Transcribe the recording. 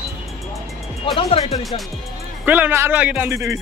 ও দাম তারা কেটে দিছি আমি। কইলাম না আরো আগে টান দিতে।